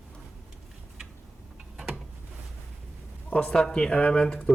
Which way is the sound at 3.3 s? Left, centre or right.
Centre.